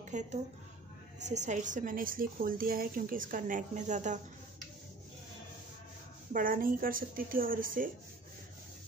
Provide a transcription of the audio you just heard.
है तो इसे साइड से मैंने इसलिए खोल दिया है क्योंकि इसका नेक में ज़्यादा बड़ा नहीं कर सकती थी और इसे।